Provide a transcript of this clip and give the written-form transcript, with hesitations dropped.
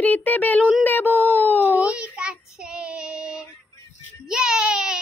ফ্রিতে বেলুন দেব। ঠিক আছে। ইয়ে।